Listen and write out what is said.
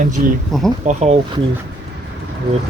Pachołki.